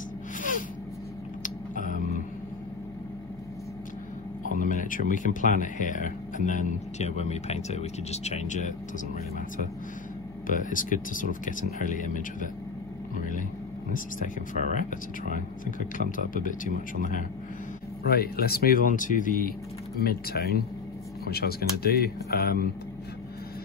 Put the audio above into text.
On the miniature, and we can plan it here, and then, you know, when we paint it we could just change it. It doesn't really matter, but it's good to sort of get an early image of it, really. And this is taking forever to try. I think I clumped up a bit too much on the hair. Right, let's move on to the mid-tone, which I was going to do.